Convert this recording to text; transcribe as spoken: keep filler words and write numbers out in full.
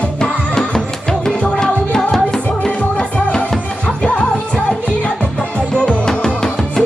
봄이 돌아오면 손을 몰아서 한평천이라 똑같고.